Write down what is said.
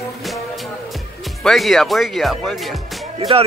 Poi gia, poi gia, poi gia. Ita.